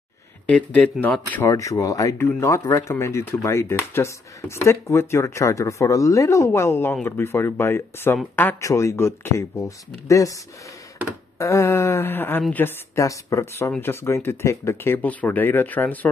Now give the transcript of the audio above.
It did not charge well. I do not recommend you to buy this. Just stick with your charger for a little while longer before you buy some actually good cables. This, I'm just desperate, so I'm just going to take the cables for data transfer.